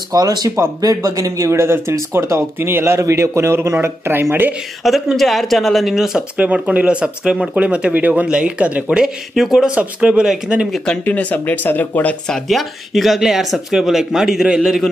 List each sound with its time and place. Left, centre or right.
0.1 s speech: right
1.0 s speech: right
3.0 s speech: right
4.8 s speech: centre
6.3 s speech: right; by 9.7 s centre
9.8 s speech: centre
11.1 s speech: left
12.3 s speech: centre